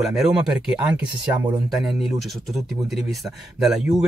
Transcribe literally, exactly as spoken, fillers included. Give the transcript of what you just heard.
La mia Roma, perché anche se siamo lontani anni luce sotto tutti i punti di vista dalla Juve,